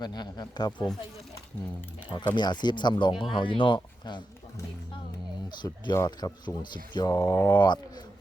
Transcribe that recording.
ปัญหาครับ ครับผม เฮาก็มีอาชีพสำรองของเฮาอยู่เนาะ ครับ สุดยอดครับ ลุงสุดยอด